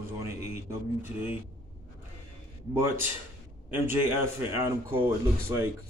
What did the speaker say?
On in AEW today. But MJF and Adam Cole, it looks like